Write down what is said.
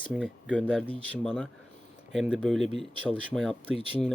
Ismini gönderdiği için bana hem de böyle bir çalışma yaptığı için yine.